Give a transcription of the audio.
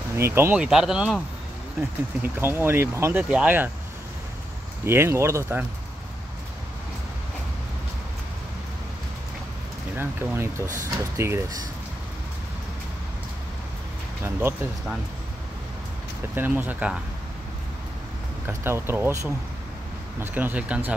Ni cómo quitártelo, ¿no? Ni cómo, ni para dónde te hagas. Bien gordos están. Mira qué bonitos los tigres. Grandotes están. ¿Qué tenemos acá? Acá está otro oso. Más que no se alcanza a